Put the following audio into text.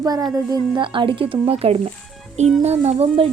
ಆದದ್ರಿಂದ ಅಡಿಕೆ ತುಂಬ ಕಡಿಮೆ. ಇನ್ನು ನವೆಂಬರ್.